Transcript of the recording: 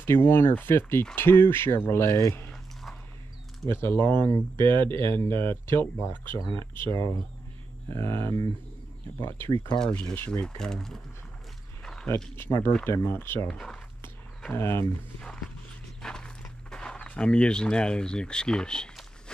51 or 52 Chevrolet with a long bed and a Tiltbox on it. So I bought 3 cars this week. That's my birthday month, so I'm using that as an excuse.